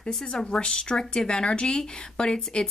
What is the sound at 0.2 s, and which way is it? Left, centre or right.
Speech, centre.